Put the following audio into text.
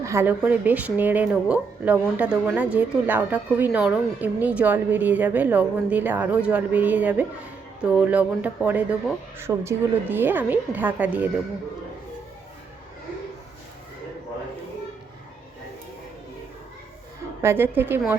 ভালো করে বেশ নেড়ে নেবো। লবণটা দেবো না, যেহেতু লাউটা খুবই নরম, এমনিই জল বেরিয়ে যাবে, লবণ দিলে আরও জল বেরিয়ে যাবে। তো লবণটা পরে দেবো। সবজিগুলো দিয়ে আমি ঢাকা দিয়ে দেবো। বাজার থেকে।